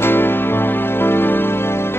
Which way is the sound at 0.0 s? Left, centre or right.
Left.